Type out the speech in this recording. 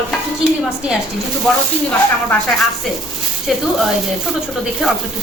একটু চিংড়ি মাছ নিয়ে আসছি, যেহেতু বড় চিংড়ি মাছটা আমার বাসায় আছে সেহেতু এই যে ছোটো ছোটো দেখে অল্প একটু।